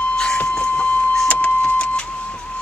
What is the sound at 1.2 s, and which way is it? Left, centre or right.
Vehicle, left.